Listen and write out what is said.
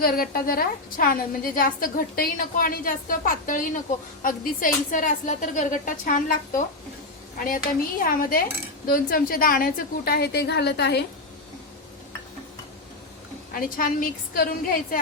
गरगट्टा जरा छान, म्हणजे जास्त घट्टही नको आणि जास्त पातळही नको, अगदी सैलसर असला तर गरगट्टा छान लागतो. आणि आता मी ह्यामध्ये 2 चमचे दाण्याचं कूट आहे ते घालत आहे आणि छान मिक्स करून घ्यायचं.